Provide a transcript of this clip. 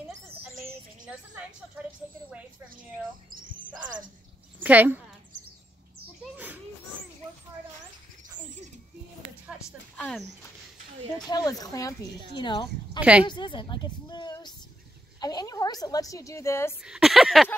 This is amazing. You know, sometimes she'll try to take it away from you. Okay. The thing that we really work hard on is just being able to touch the. Their tail is clampy, you know, and yours isn't. Like, it's loose. I mean, any horse that lets you do this.